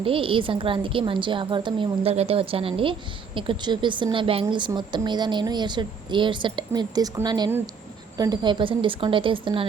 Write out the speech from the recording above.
ఈ సంక్రాంతికి మంచి ఆఫర్తో మీ ముందరికైతే వచ్చానండి. ఇక్కడ చూపిస్తున్న బ్యాంగిల్స్ మొత్తం మీద నేను ఏ సెట్ మీరు తీసుకున్నా నేను 25% డిస్కౌంట్ అయితే ఇస్తున్నాను.